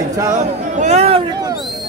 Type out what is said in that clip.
Hinchada.